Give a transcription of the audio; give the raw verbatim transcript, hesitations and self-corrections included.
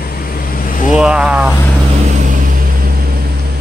우와.